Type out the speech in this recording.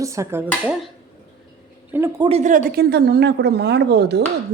ಸಾಕಾಗುತ್ತೆ. ಇನ್ನು ಕೂಡಿದರೆ ಅದಕ್ಕಿಂತ ನುಣ್ಣ ಕೂಡ ಮಾಡ್ಬೋದು.